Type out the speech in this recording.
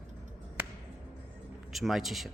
Trzymajcie się.